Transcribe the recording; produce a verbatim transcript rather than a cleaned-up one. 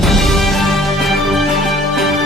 (no speech)